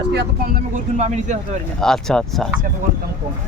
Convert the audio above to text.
আজকে এত কম দামে গরু কিনবো আমি নিজে হতে পারি না। আচ্ছা আচ্ছা। আজকে এত গরুর দাম কম।